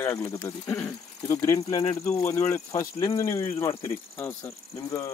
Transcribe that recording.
ಆಗ್ಲಿಕತ್ತದಿ. ಇದು green planet ಒಂದ್ ವೇಳೆ ಫಸ್ಟ್ ಲಿಂದ ನೀವು ಯೂಸ್ ಮಾಡ್ತೀರಿ. ಹೌದು ಸರ್. ನಿಮ್ಗೆ.